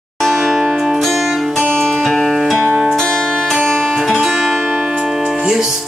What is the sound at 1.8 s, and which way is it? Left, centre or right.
Music, centre.